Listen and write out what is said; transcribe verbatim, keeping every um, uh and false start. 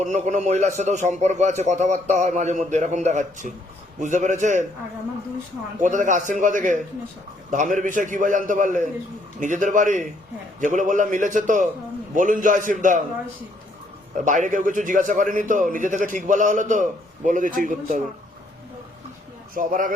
অন্য কোনো মহিলার সাথেও সম্পর্ক আছে, কথাবার্তা হয় মাঝে মধ্যে, এরকম দেখাচ্ছে, বুঝতে পেরেছেন? আর আমার দুই সন্তান। কোথা থেকে আসছেন? কোথা থেকে? দক্ষিণেশ্বর থেকে। ধামের বিষয় কিভাবে জানতে পারলে? ফেসবুক থেকে। নিজেদের বাড়ি? হ্যাঁ। যেগুলো বললাম মিলেছে তো? বলুন জয় শিবধাম। জয় শিব। বাইরে কেউ কিছু জিজ্ঞাসা করেনি তো? নিজে থেকে ঠিক বলা হলো তো? বলে দিচ্ছি কি করতে হবে। সবার আগে।